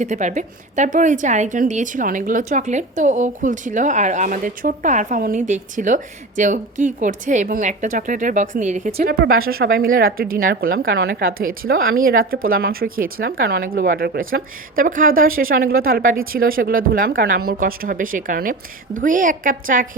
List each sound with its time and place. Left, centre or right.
0.0 s speech: right